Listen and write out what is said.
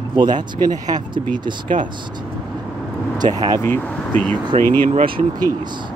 Well, that's going to have to be discussed to have the Ukrainian-Russian peace.